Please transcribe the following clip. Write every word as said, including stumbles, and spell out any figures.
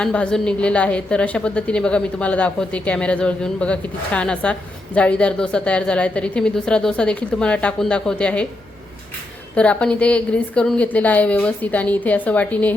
भाजून निघलेला आहे. तर अशा पद्धतीने बघा, मी तुम्हाला दाखवते कॅमेराजवळ घेऊन. बघा, किती छान असा जाळीदार डोसा तयार झाला आहे. तर इथे मी दुसरा डोसा देखील तुम्हाला टाकून दाखवते आहे. तर आपण इथे ग्रीस करून घेतलेला आहे व्यवस्थित आणि इथे असं वाटीने.